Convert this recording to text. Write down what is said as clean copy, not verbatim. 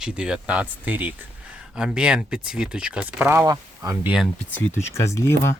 2019 рік. Амбієнт підсвіточка справа, амбієнт підсвіточка зліва.